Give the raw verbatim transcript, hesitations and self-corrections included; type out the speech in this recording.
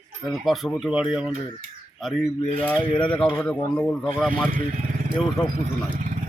কারণ পার্শ্ববর্তী বাড়ি আমাদের। আর এই এরা এরা যে কারোর সাথে গণ্ডগোল, ঝগড়া, মারপিট এও সব কিছু নাই।